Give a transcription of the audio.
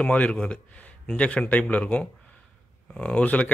மாதிரி இருக்கும். இது இன்ஜெக்ஷன் டைப்பில் இருக்கும். ஒரு சில.